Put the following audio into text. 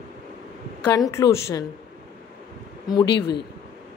Conclusion, முடிவு.